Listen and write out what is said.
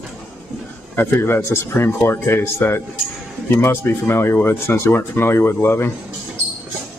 I figure that's a Supreme Court case that you must be familiar with since you weren't familiar with Loving.